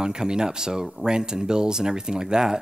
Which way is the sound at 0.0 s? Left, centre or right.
Right.